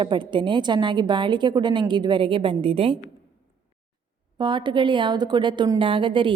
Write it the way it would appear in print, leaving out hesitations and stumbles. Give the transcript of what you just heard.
ಇಷ್ಟಪಡ್ತೇನೆ. ಚೆನ್ನಾಗಿ ಬಾಳಿಕೆ ಕೂಡ ನನಗೆ ಇದುವರೆಗೆ ಬಂದಿದೆ. ಪಾಟ್ಗಳು ಯಾವುದು ಕೂಡ ತುಂಡಾಗದ.